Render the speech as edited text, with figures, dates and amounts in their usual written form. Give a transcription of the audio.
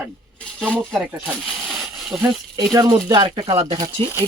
চমৎকার একটা শাড়ি। তো ফ্রেন্ডস, এটার মধ্যে আরেকটা কালার দেখাচ্ছি।